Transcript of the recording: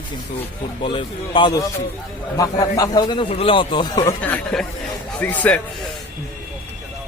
কিন্তু ফুটবলে পারদর্শী, মাথাও কিন্তু ফুটবলের মতো, ঠিক আছে।